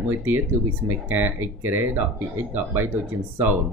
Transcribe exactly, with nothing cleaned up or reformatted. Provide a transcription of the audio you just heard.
មួយទៀតគឺវិសមីការ x ការ៉េដក ពីរ x ដកបីតូចជាងសូន្យ។